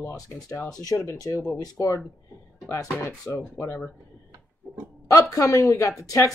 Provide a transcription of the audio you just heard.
Loss against Dallas. It should have been 2, but we scored last minute, so whatever. Upcoming, we got the